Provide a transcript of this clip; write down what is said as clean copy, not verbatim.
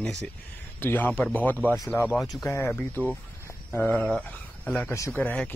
से। तो यहाँ पर बहुत बार सैलाब आ चुका है। अभी तो अल्लाह का शुक्र है कि।